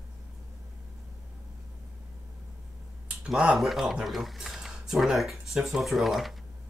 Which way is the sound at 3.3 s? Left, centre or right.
Centre.